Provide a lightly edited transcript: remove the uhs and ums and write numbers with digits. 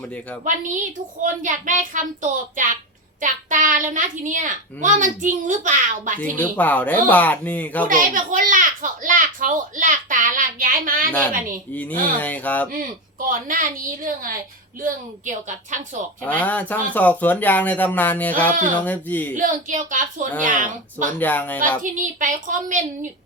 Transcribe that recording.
สวัสดีครับ วันนี้ทุกคนอยากได้คำตอบจากตาแล้วนะทีเนี้ยว่ามันจริงหรือเปล่าบัตร จริงหรือเปล่าได้บาทนี่ครับ ผู้ใด ผม เป็นคนลากเขาลากตาลากย้ายมาเนี่ยบัดนี้ อีนี่ไงครับ ก่อนหน้านี้เรื่องอะไร เรื่องเกี่ยวกับช่างศอกใช่ไหม ช่างศอกสวนยางในตำนานไงครับ พี่น้อง FC เรื่องเกี่ยวกับสวนยาง สวนยางไงครับ บัดที่นี่ไปคอมเมนต์